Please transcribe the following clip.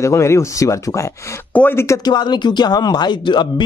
देखो मेरी हुस्सी भर चुका है, कोई दिक्कत की बात नहीं, क्योंकि हम भाई अब भी।